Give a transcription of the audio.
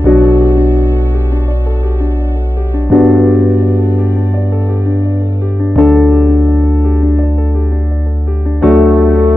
(no speech)